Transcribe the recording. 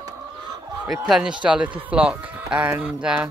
Replenished our little flock, and